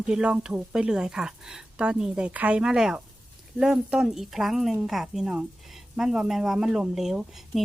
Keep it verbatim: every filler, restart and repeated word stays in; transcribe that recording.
ผิดลองถูกไปเรื่อยค่ะ ตอนนี้ได้ไข่มาแล้ว เริ่มต้นอีกครั้งหนึ่งค่ะ พี่น้อง มันบ่แม่นว่ามันล้มเหลวนี่